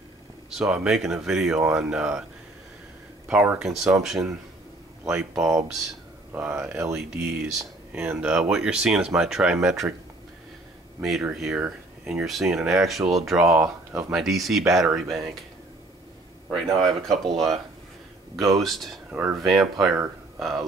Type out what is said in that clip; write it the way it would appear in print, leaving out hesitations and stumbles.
So I'm making a video on power consumption, light bulbs, LEDs, and what you're seeing is my trimetric meter here, and you're seeing an actual draw of my DC battery bank. Right now I have a couple ghost or vampire